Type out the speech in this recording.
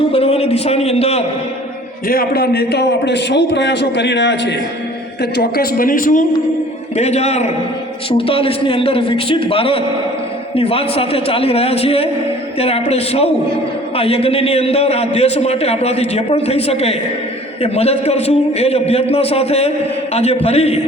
બનવાની દિશાની અંદર જે આપણા નેતાઓ, આપણે સૌ પ્રયાસો કરી રહ્યા છે તે ચોક્કસ બનીશું. 2047ની અંદર વિકસિત ભારતની વાત સાથે ચાલી રહ્યા છીએ, ત્યારે આપણે સૌ આ યજ્ઞની અંદર આ દેશ માટે આપણાથી જે પણ થઈ શકે એ મદદ કરશું. એ જ અભ્યર્થના સાથે આજે ફરી.